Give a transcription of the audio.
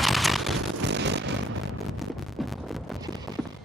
(no speech)